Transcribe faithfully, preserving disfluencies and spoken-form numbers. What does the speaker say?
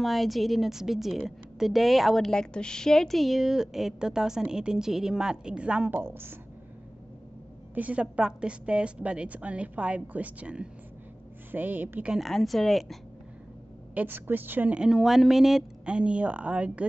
My G E D Notes video. Today I would like to share to you a two thousand eighteen G E D Math examples. This is a practice test, but it's only five questions. Say if you can answer it, it's question in one minute and you are good.